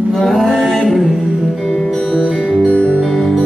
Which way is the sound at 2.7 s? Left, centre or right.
Left.